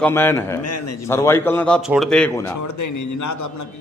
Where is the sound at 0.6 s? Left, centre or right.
Left.